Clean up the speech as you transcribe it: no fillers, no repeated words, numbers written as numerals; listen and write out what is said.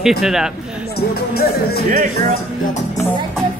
Eat it up. Yeah, girl.